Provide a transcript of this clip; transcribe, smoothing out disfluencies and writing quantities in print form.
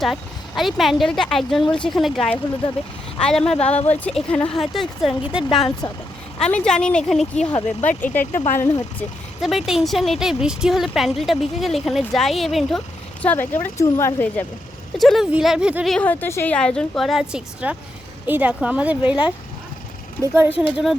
Start. আর এই প্যান্ডেলটা একজন বলছে এখানে গায়ে হলুদ হবে, আর আমার বাবা বলছে এখানে হয়তো সঙ্গীতের ডান্স হবে। আমি জানি না এখানে কি হবে, বাট এটা একটা বানানো হচ্ছে। তবে টেনশন এটাই, বৃষ্টি হলে প্যান্ডেলটা ভিজে গেলে এখানে যাই ইভেন্ট হোক সব একেবারে চুরমার হয়ে যাবে। তো চলো, ভিলার ভেতরেই হয়তো সেই আয়োজন করা আছে এক্সট্রা। এই দেখো আমাদের ভিলার ডেকোরেশনের জন্য।